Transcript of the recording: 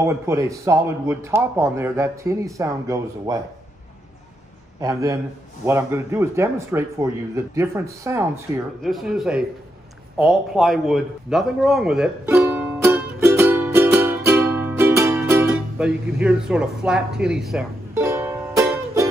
And put a solid wood top on there, that tinny sound goes away. And then what I'm going to do is demonstrate for you the different sounds here. This is a all plywood, nothing wrong with it, but you can hear the sort of flat tinny sound.